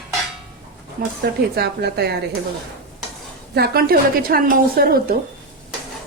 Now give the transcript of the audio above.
मस्त ठेचा आपला तयार आहे. हे बघा, झाकण ठेवलं की छान मऊसर होतो.